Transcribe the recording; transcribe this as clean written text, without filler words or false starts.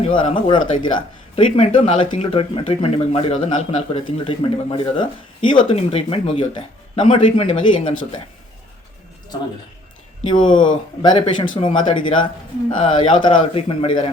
ನೀವು ಆರಾಮಾಗಿ ಓಡಾಡ್ತಾ ಇದ್ದೀರಾ. ಟ್ರೀಟ್ಮೆಂಟು 4 ತಿಂಗಳು ಟ್ರೀಟ್ಮೆಂಟ್ ನಿಮಗೆ ಮಾಡಿರೋದು, 4, 4.5 ತಿಂಗಳು ಟ್ರೀಟ್ಮೆಂಟ್ ನಿಮಗೆ ಮಾಡಿರೋದು. ಇವತ್ತು ನಿಮ್ಮ ಟ್ರೀಟ್ಮೆಂಟ್ ಮುಗಿಯುತ್ತೆ. ನಮ್ಮ ಟ್ರೀಟ್ಮೆಂಟ್ ನಿಮಗೆ ಹೆಂಗೆ ಅನಿಸುತ್ತೆ? ಚೆನ್ನಾಗಿದೆ. ನೀವು ಬೇರೆ ಪೇಷಂಟ್ಸ್ಗೂ ಮಾತಾಡಿದ್ದೀರಾ, ಯಾವ ಥರ ಟ್ರೀಟ್ಮೆಂಟ್ ಮಾಡಿದ್ದಾರೆ?